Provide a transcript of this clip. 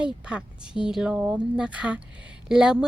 ผักชีล้อมนะคะ แล้วเมื่อ